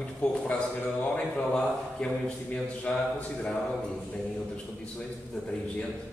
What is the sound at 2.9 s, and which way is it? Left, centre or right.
Speech, centre.